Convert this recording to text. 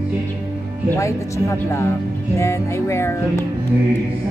White at saka black. Then I wear